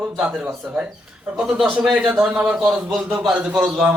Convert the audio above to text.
খুব জাতের বাচ্চা ভাই। আর কত দর্শক ভাই এটা ধরেন আবার করজ বলতেও পারে যে করজ।